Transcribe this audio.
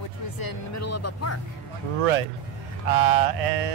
Which was in the middle of a park. Right. And